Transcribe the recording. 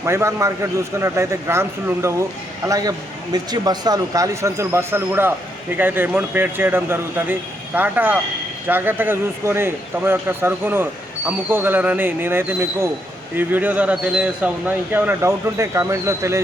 మైబాద్ market చూసుకున్నట్లయితే గ్రామ్స్లు ఉండవు. అలాగే మిర్చి బస్తాలు, ఖాళీ సంచులు బస్తాలు కూడా మీకైతే అమౌంట్ పేడ్ చేయడం జరుగుతుంది. టాటా జాగ్రత్తగా చూసుకొని తమ యొక్క సరుకును అమ్ముకోగలరని నేనైతే మీకు ఈ వీడియో ద్వారా తెలియజేస్తూ ఉన్నా. ఇంకేమైనా డౌట్ ఉంటే కామెంట్లో తెలియజేస్తాను.